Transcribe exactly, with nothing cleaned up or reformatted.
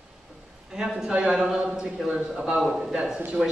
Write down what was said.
I have to tell you, I don't know the particulars about that situation.